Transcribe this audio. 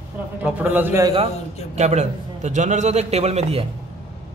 Profit loss भी आएगा, capital. तो जनरल रिजर्व एक टेबल में दिया है।